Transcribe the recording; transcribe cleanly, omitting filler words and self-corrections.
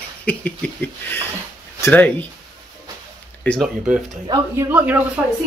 Today is not your birthday. Oh, look, you're overflowing. See,